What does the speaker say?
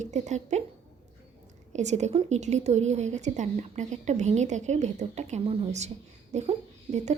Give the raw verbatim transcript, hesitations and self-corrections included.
দেখতে থাকবেন। এই যে দেখুন, ইডলি তৈরি হয়ে গেছে। দাঁড়ান, আপনাকে একটা ভেঙে দেখে ভেতরটা কেমন হয়েছে। দেখুন ভেতর।